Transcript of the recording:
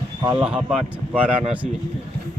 Allahabad, Varanasi.